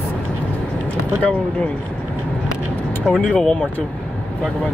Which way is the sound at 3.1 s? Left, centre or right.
Centre.